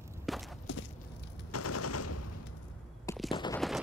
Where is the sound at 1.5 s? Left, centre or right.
Left.